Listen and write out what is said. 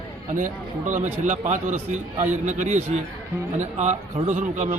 અને ટોટલ અમે છેલ્લા 5 વર્ષથી આ યજ્ઞ કરીએ છીએ અને આ ખરડોસણ મુકામે.